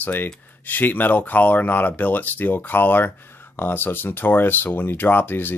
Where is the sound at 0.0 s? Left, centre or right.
Left.